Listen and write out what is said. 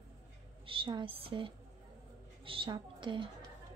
6, 7.